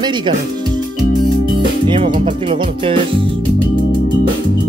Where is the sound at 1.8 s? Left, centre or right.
Centre.